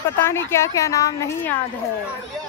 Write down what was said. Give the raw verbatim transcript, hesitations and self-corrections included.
पता नहीं क्या क्या नाम नहीं याद है।